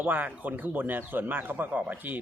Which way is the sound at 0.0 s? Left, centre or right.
Right.